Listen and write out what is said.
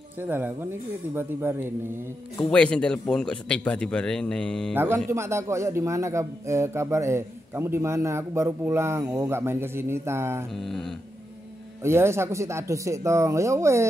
Sik ta lah, kon iki tiba-tiba rene. Kowe sing telepon kok tiba-tiba rene. Lah kan cuma takok, "Yuk, di mana kabar, kamu di mana?" Aku baru pulang. Oh, nggak main ke sini ta. Oh iya wis, aku sih tak adus sik to. Ya wis.